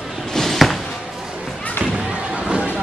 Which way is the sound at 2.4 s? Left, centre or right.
Right.